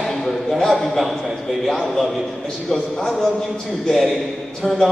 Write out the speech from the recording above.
Happy birthday, happy Valentine's, baby. I love you. And she goes, I love you too, Daddy. Turned on.